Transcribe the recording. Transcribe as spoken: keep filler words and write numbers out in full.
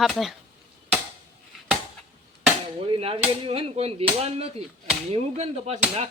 આપે. હોળી નારિયેળીયું હોય ને, કોઈને દેવાનું નથી. અને ઉગે ને તો પાછી નાખ.